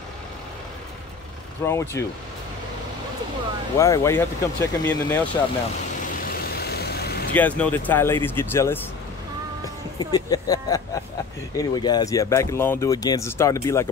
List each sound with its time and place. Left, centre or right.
1.6 s speech: centre
3.7 s speech: centre
6.5 s vehicle: left
7.3 s speech: centre
9.9 s speech: centre